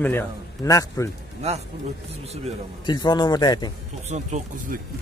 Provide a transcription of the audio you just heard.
Million. Naqd pul. Naqd pul 30 bo'lsa beraman. Telefon nomerini ayting. 99lik.